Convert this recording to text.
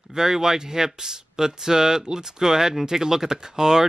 Very wide hips, but let's go ahead and take a look at the card.